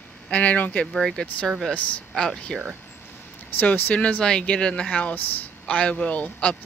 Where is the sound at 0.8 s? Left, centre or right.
Centre.